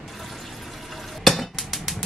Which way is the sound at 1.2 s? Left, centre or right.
Centre.